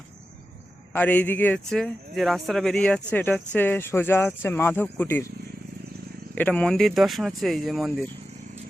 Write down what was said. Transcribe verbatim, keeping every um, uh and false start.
আর এইদিকে হচ্ছে যে রাস্তাটা বেরিয়ে যাচ্ছে, এটা হচ্ছে সোজা হচ্ছে মাধব কুটির। এটা মন্দির দর্শন হচ্ছে, এই যে মন্দির।